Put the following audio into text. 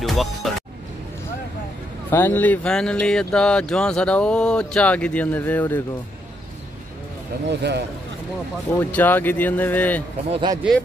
وقت پر۔ Finally, finally, ادا جوان ساݙا او چا گھدی آندے وے، او ݙیکھو۔ سموسہ۔ او چا گھدی آندے وے۔ سموسہ جیب۔